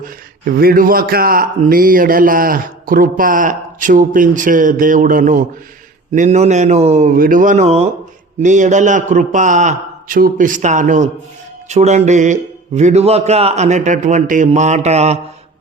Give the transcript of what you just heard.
విడువక నీ ఎడల కృప చూపించే దేవుడను. నిన్ను నేను విడువను, నీ ఎడల కృప చూపిస్తాను. చూడండి, విడువక అనేటటువంటి మాట.